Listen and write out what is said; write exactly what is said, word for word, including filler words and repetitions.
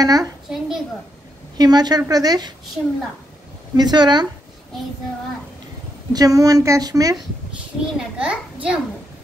Chandigarh, Himachal Pradesh, Shimla, Mizoram, Aizawl, Jammu and Kashmir, Srinagar, Jammu.